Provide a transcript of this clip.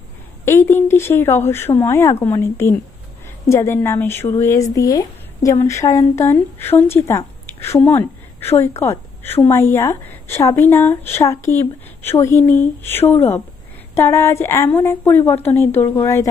এই দিনটি সেই রহস্যময় আগমনের দিন। যাদের নামে শুরু এস দিয়ে, যেমন সায়ন্তন, সঞ্চিতা, সুমন, সৈকত, সুমাইয়া, সাবিনা, সাকিব, সোহিনী, সৌরভ, তারা আজ এমন এক পরিবর্তনের দোরগোড়ায়।